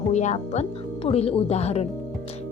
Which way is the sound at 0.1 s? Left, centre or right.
Left.